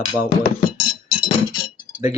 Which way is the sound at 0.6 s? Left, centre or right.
Left.